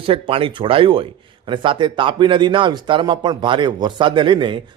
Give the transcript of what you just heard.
પાણી છોડાયું હોય અને સાથે તાપી નદીના વિસ્તારમાં પણ ભારે વરસાદને લઈને.